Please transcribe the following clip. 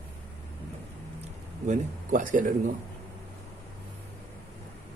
Mana? Kuat sikit tak dengar.